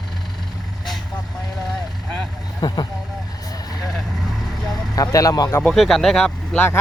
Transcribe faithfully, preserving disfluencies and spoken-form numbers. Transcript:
ครับแต่ละหมองกับบ่คือกันเด้อครับราคา